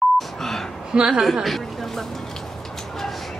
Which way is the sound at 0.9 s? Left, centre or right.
Centre.